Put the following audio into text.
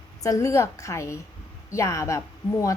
จะเลือกใคร อย่าแบบมัว